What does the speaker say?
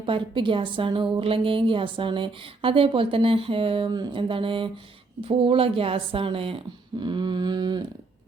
പരിപ്പ് ഗ്യാസാണ്, ഉരുളൻകിഴങ്ങ് ഗ്യാസാണ്, അതേപോലെ തന്നെ എന്താണ് പൂള ഗ്യാസാണ്.